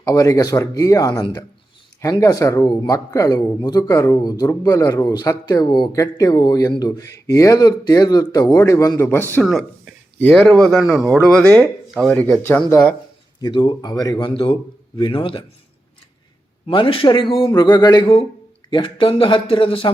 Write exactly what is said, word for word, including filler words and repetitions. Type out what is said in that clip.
ಅವರಿಗೆ ಸ್ವರ್ಗೀಯ ಆನಂದ. ಹೆಂಗಸರು, ಮಕ್ಕಳು, ಮುದುಕರು, ದುರ್ಬಲರು ಸತ್ತೆವೋ ಕೆಟ್ಟೆವೋ ಎಂದು ಏದುತ್ತೇದುತ್ತ ಓಡಿ ಬಂದು ಬಸ್ಸನ್ನು ಏರುವುದನ್ನು ನೋಡುವುದೇ ಅವರಿಗೆ ಚಂದ. ಇದು ಅವರಿಗೊಂದು ವಿನೋದ. ಮನುಷ್ಯರಿಗೂ ಮೃಗಗಳಿಗೂ ಎಷ್ಟೊಂದು ಹತ್ತಿರದ.